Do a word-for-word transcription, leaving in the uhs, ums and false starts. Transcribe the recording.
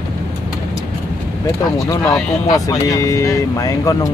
Bé tôi muốn nó cũng mua xử lý máy con nông.